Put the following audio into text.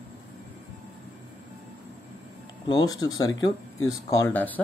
Closed circuit is called as